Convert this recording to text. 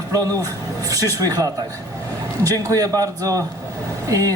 Plonów w przyszłych latach. Dziękuję bardzo i